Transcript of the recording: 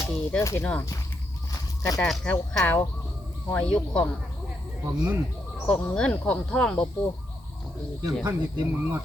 ดีเด้อพี่น้อง กระดาษขาวๆหอยยุคของ ของเงิน ของเงินของทองบ่ปู เรื่องพันที่เต็มงวด